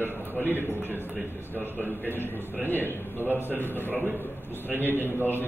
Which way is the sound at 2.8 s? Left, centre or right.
Right.